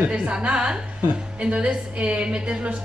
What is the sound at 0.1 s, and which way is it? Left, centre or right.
A woman's voice, right.